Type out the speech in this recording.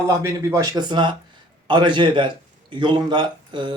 Allah beni bir başkasına aracı eder. Yolumda.